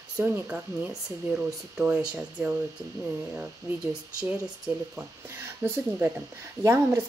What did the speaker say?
Все никак не соберусь. И то я сейчас делаю видео через телефон. Но суть не в этом. Я вам